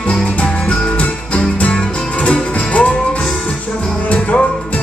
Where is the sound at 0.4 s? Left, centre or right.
Left.